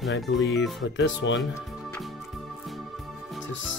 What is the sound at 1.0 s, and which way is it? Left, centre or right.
Speech, left.